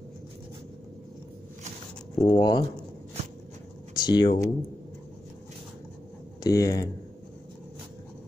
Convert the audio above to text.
我9点。